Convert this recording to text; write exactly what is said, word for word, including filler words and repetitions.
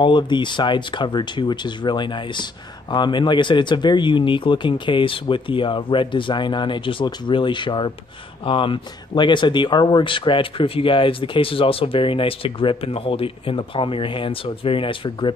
All of the sides covered too, which is really nice. Um, and like I said, it's a very unique looking case with the uh, red design on it. It just looks really sharp. Um, like I said, the artwork scratch proof, you guys. The case is also very nice to grip in the hold in the palm of your hand, so it's very nice for grip.